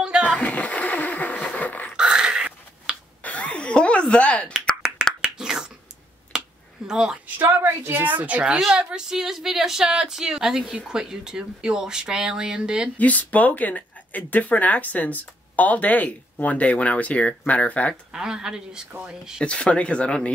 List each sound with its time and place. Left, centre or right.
0.0 s music: centre
0.4 s a sound: left
2.0 s a sound: centre
3.2 s a sound: left
5.2 s finger snapping: centre
6.9 s a woman's voice: centre
7.3 s a woman's voice: right
8.5 s speech: centre
12.9 s speech: left
18.1 s speech: centre
19.4 s speech: left